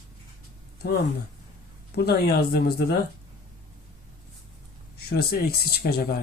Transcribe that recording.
Tamam mı? Buradan yazdığımızda da şurası eksi çıkacak.